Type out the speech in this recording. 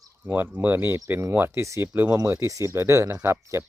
งวดเมื่อนี้เป็นงวดที่10หรือว่ามื้อที่10แล้วเด้อนะครับจะ